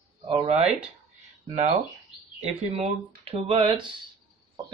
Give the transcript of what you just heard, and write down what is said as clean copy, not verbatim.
Alright, now if we move towards